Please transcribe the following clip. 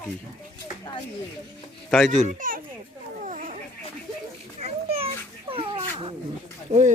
কি? তাইজুল।